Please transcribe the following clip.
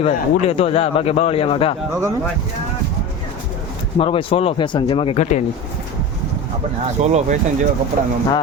ભાઈ ઉડે તો જા, બાકી બાવળિયામાં ઘા. મારો ભાઈ સોલો ફેશન જેમાં કે ઘટે નહીં. સોલો ફેશન જેવા કપડા. હા.